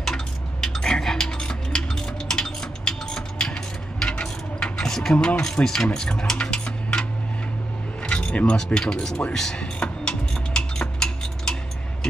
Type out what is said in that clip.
There we go. Is it coming off? Please tell me it's coming off. It must be because it's loose.